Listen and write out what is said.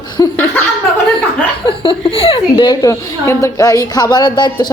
দেখো কিন্তু এই খাবারের দায়িত্ব।